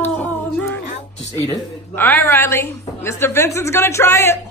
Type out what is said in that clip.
Oh, man. Just eat it. All right, Riley. Mr. Vincent's going to try it.